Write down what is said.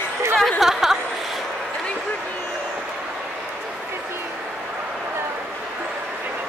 And then Cookie. Cookie. Hello.